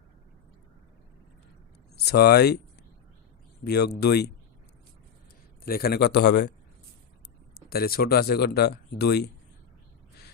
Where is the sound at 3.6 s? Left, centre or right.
Left.